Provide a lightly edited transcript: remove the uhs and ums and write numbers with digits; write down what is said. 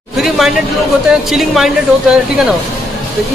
Free minded लोग होते हैं, चिलिंग माइंडेड होते हैं, ठीक है ना। तो।